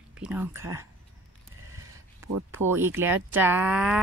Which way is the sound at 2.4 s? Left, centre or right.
Centre.